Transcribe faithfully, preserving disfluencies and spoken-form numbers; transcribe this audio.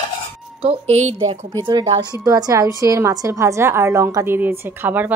তো এই দেখো ভেতরে ডাল সিদ্ধ আছে আয়ুষের, মাছের ভাজা আর লঙ্কা দিয়ে দিয়েছে। খাবার।